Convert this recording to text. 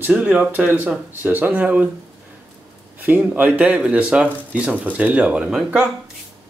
Tidlige optagelser ser sådan her ud. Fint, og i dag vil jeg så ligesom fortælle jer, hvordan man gør.